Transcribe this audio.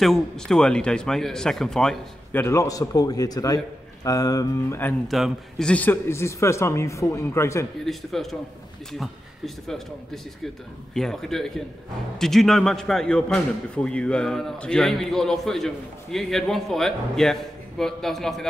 Still early days, mate. Yeah, second fight. You had a lot of support here today. Yeah. Is this the first time you fought in Gravesend? Yeah, this is the first time. This is the first time. This is good though. Yeah. I could do it again. Did you know much about your opponent before you? No. He ain't really got a lot of footage of him. He had one fight. Yeah. But that was nothing.